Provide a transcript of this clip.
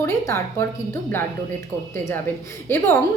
করে তারপর কিন্তু ব্লাড ডোনেট করতে যাবেন। এবং